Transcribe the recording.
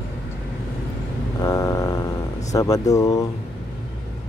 Sabado.